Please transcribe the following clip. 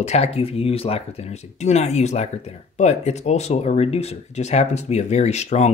Attack you if you use lacquer thinner. So do not use lacquer thinner. But it's also a reducer. It just happens to be a very strong